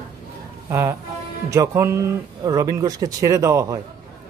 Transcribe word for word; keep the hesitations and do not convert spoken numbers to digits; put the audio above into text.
যখন রবিন ঘোষকে ছেড়ে দেওয়া হয়।